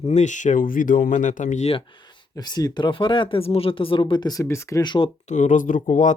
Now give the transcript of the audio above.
Нижче у відео в мене там є всі трафарети, зможете зробити собі скріншот, роздрукувати.